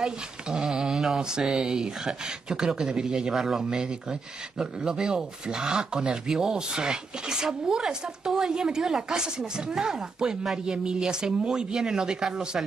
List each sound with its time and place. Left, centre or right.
0.0 s speech: centre